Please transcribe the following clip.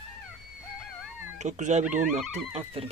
Çok güzel bir doğum yaptın. Aferin.